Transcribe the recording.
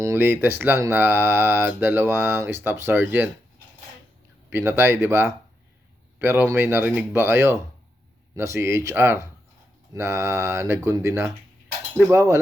Latest lang na dalawang staff sergeant pinatay, di ba? Pero may narinig ba kayo na CHR na nagkundina? Di ba? Wala.